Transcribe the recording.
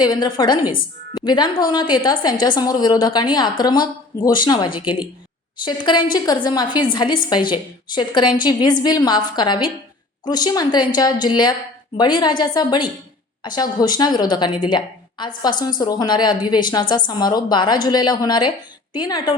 देवेंद्र फडणवीस विधानभवनात येताच त्यांच्यासमोर विरोधकांनी आक्रमक घोषणाबाजी केली. शेतकऱ्यांची कर्जमाफी झालीच पाहिजे, शेतकऱ्यांची वीज बिल माफ करावीत, कृषी मंत्र्यांच्या जिल्ह्यात बळीराजाचा बळी अशा घोषणा विरोधकांनी दिल्या. आजपासून सुरू होणाऱ्या अधिवेशनाचा समारोप 12 जुलैला होणार आहे. 3 आठवडे.